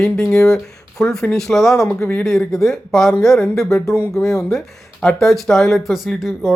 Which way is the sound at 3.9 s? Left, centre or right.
Left.